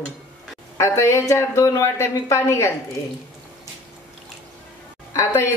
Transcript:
आता याच्यात 2 वाट्या मी पाणी घालते. आता ही